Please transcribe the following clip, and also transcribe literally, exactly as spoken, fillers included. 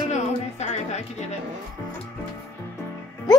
No, okay, sorry, I thought I could get it.